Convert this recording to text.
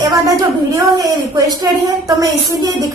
ये वाला जो वीडियो है रिक्वेस्टेड है, तो मैं इसीलिए।